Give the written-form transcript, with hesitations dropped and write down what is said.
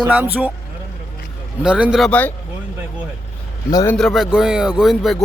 નામ શું? નરેન્દ્રભાઈ ગોવિંદભાઈ ગોહિલ. નરેન્દ્રભાઈ ગોવિંદભાઈ.